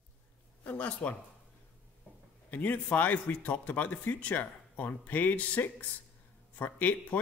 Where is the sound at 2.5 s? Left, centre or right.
Left.